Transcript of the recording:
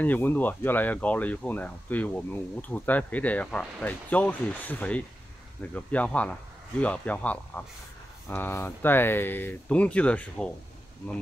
天气温度越来越高了以后呢，对于我们无土栽培这一块，在浇水施肥那个变化呢，又要变化了啊。在冬季的时候，那么。